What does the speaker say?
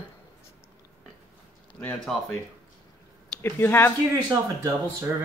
And toffee. If you have, Just give yourself a double serving.